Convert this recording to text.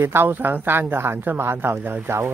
兜上山就行出碼頭就走。